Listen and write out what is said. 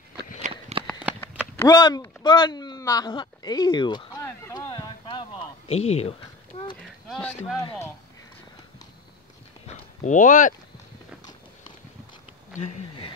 Run, run, my ew. Ew. What?